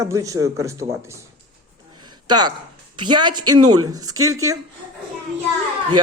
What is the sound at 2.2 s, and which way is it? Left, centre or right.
A woman's voice, centre.